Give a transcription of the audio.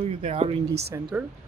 You the R&D center.